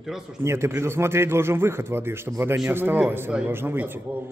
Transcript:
Нет, ты предусмотреть должен выход воды, чтобы вода не оставалась, она должна выйти.